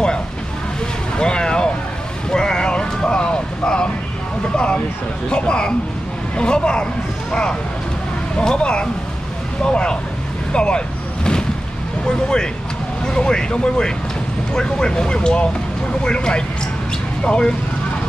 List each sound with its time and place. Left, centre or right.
1.1 s vehicle: centre
2.3 s a sound: centre
5.3 s speech: centre
12.1 s speech: centre